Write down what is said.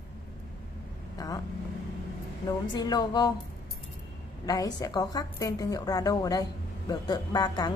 Đó. Núm zin logo. Đáy sẽ có khắc tên thương hiệu Rado ở đây, biểu tượng ba cá.